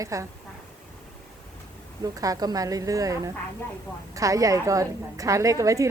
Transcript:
ค่ะ ลูกค้าก็มาเรื่อยๆนะ ขาใหญ่ก่อน ขาใหญ่ก่อน ขาเล็กไว้ที่